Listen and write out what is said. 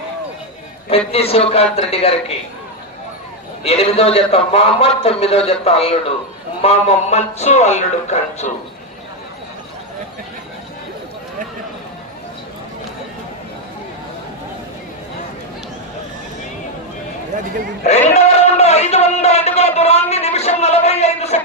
పెద్ది శివకాంత్ రెడ్డి గారికి. ఎనిమిదో జత మామ, తొమ్మిదో జత అల్లుడు. మామ మంచు, అల్లుడు కంచు. రెండవ రౌండ్ 500 అడుగుల దూరాన్ని నిమిషం 45.